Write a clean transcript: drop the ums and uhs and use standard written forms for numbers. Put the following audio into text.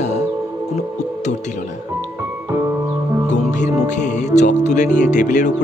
কোনো উত্তর দিল না। গম্ভীর মুখে চক তুলে নিয়ে টেবিলের ওপর।